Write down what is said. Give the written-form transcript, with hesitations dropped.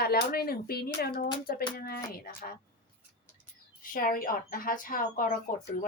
แล้วใน1ปีนี้แนวโน้มจะเป็นยังไงนะคะ Chariot นะคะ ชาวกรกฎหรือ